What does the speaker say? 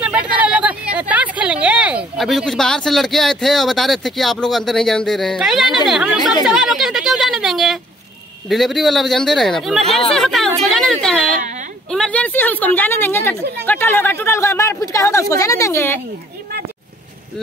बैठ कर लोग ताश खेलेंगे। अभी जो कुछ बाहर से लड़के आए थे और बता रहे थे कि आप लोग अंदर नहीं जाने दे रहे हैं। कहीं जाने दें, हम लोग सब सेवा रोके हैं तो क्यों जाने देंगे? डिलीवरी वाला भी जाने दे रहे हैं ना? इमरजेंसी होता है उसको जाने देते हैं, इमरजेंसी है उसको हम जाने देंगे। कटल होगा, टूटल होगा, मार पीट का होगा उसको जाने देंगे।